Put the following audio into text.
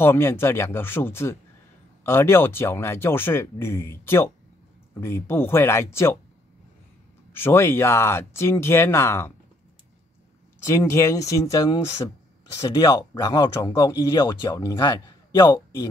后面这两个数字，而69呢，就是吕救，吕布会来救。所以啊，今天新增16，然后总共169，你看又引。